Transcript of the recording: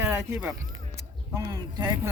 อะไรที่แบบ ต้องใช้พ